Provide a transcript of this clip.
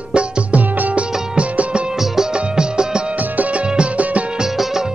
(no speech)